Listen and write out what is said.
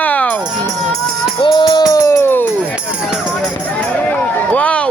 ও। Wow.